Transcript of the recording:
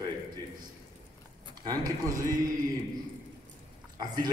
Anche così.